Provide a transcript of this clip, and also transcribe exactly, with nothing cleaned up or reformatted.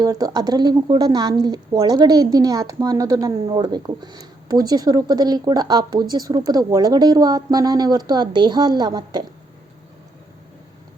ಹೊರತು ಅದರಲ್ಲಿಯೂ ಕೂಡ ನಾನು ಒಳಗಡೆ ಇದ್ದೀನಿ ಆತ್ಮ ಅನ್ನೋದು ನಾನು ನೋಡಬೇಕು. ಪೂಜ್ಯ ಸ್ವರೂಪದಲ್ಲಿ ಕೂಡ ಆ ಪೂಜ್ಯ ಸ್ವರೂಪದ ಒಳಗಡೆ ಇರುವ ಆತ್ಮ ನಾನೇ ಹೊರತು ಆ ದೇಹ ಅಲ್ಲ. ಮತ್ತೆ.